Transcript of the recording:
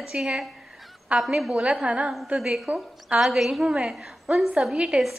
अच्छी है। आपने बोला था ना, तो देखो आ गई हूँ मैं उन सभी टेस्ट।